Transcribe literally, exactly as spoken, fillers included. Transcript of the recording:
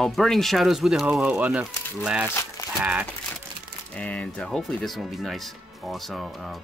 Burning Shadows with the Ho-Oh on the last pack. And uh, hopefully this one will be nice also. Uh,